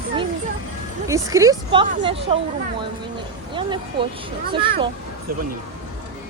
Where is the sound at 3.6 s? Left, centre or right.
Centre.